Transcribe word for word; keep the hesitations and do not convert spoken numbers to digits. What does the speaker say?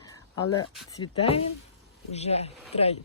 Але цвіте він вже третій.